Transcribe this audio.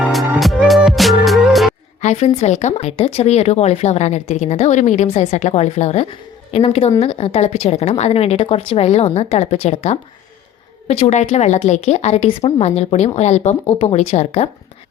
Hi friends, welcome. ആയിട്ട് ചെറിയൊരു കോളിഫ്ലവറാണ് എടുത്തിരിക്കുന്നത്. ഒരു മീഡിയം സൈസായിട്ടുള്ള കോളിഫ്ലവർ. ഇനി നമുക്കിതൊന്ന് തിളപ്പിച്ചെടുക്കണം. അതിന് വേണ്ടിയിട്ട് കുറച്ച് വെള്ളം ഒന്ന് തിളപ്പിച്ചെടുക്കാം. ഇപ്പോൾ ചൂടായിട്ടുള്ള വെള്ളത്തിലേക്ക് അര ടീസ്പൂൺ മഞ്ഞൾപ്പൊടിയും ഒരല്പം ഉപ്പും കൂടി ചേർക്കാം.